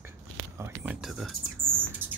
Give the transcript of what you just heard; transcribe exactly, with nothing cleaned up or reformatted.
Oh, he went to the